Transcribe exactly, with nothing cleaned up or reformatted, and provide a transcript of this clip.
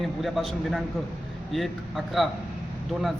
उद्यापासून दिनांक एक अकरा दोन हजार.